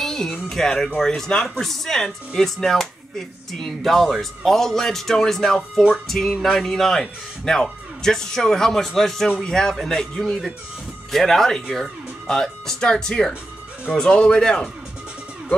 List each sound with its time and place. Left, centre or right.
0.0 s music: centre
0.5 s speech: centre